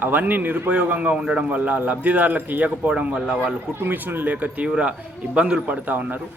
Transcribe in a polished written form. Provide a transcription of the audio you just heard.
అవన్నీ నిరుపయోగంగా ఉండడం వల్ల, లబ్ధిదారులకు ఇవ్వకపోవడం వల్ల వాళ్ళు కుట్టు మిషన్లు లేక తీవ్ర ఇబ్బందులు పడుతూ ఉన్నారు.